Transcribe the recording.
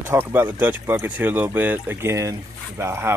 Talk about the Dutch buckets here a little bit again, about how